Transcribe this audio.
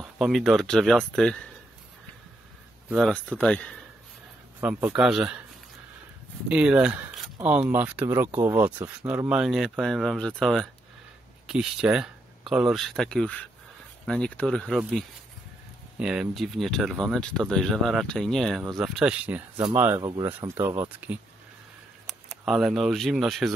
Pomidor drzewiasty. Zaraz tutaj Wam pokażę, ile on ma w tym roku owoców. Normalnie powiem Wam, że całe kiście, kolor się taki już na niektórych robi, nie wiem, dziwnie czerwony. Czy to dojrzewa? Raczej nie, bo za wcześnie, za małe w ogóle są te owocki. Ale no już zimno się